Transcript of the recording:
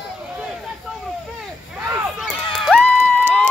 That's over the fence.